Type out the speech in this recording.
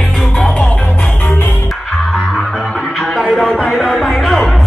Tay đâu, tay đâu, tay đâu.